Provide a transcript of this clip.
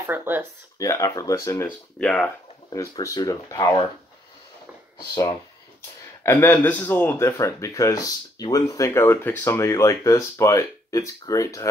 Effortless. Yeah, effortless in his pursuit of power. So, and then this is a little different because you wouldn't think I would pick somebody like this, but it's great to